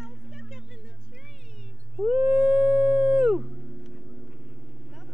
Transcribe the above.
Stuck up in the tree. Woo!